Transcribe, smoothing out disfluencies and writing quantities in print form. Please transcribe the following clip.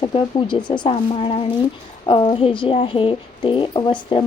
सगळं पूजेचं सामान आणि हे जे आहे ते वस्त्र.